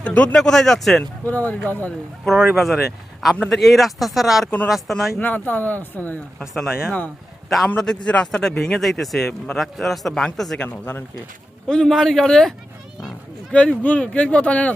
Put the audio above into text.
দুধ নিয়ে কোথায় যাচ্ছেন? পোড়াবাড়ি বাজারে। পোড়াবাড়ি বাজারে। আপনাদের এই রাস্তা ছাড়া আর কোনো রাস্তা নাই? না, তার রাস্তা নাই। রাস্তা নাই, হ্যাঁ। না। তা আমরা দেখতেছি রাস্তাটা ভেঙে যাইতেছে, রাস্তা ভাঙতেছে কেন জানেন কি? ওই যে মাটি কাটে, কেরি কথা নেই।